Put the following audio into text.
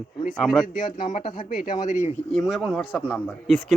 আমরা দেওয়ার নাম্বারটা থাকবে, এটা আমাদের ইমো এবং হোয়াটসঅ্যাপ নাম্বার। স্ক্রিনে।